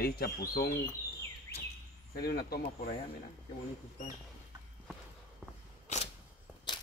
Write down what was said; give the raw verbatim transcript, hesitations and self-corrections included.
Ahí chapuzón. Sale una toma por allá, mira, qué bonito está.